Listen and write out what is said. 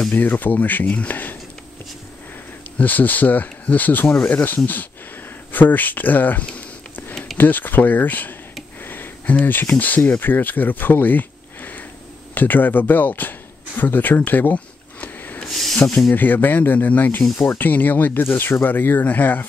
A beautiful machine. This is one of Edison's first disc players, and as you can see up here, it's got a pulley to drive a belt for the turntable, something that he abandoned in 1914. He only did this for about a year and a half.